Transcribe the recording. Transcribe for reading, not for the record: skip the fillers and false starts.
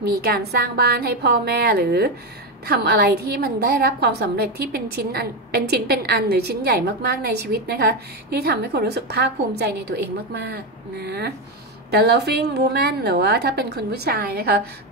มีการสร้างบ้านให้พ่อแม่หรือทำอะไรที่มันได้รับความสำเร็จที่เป็นชิ้นเป็นอันหรือชิ้นใหญ่มากๆในชีวิตนะคะ ที่ทำให้คุณรู้สึกภาคภูมิใจในตัวเองมากๆนะ The Loving Woman หรือว่าถ้าเป็นคุณผู้ชายนะคะ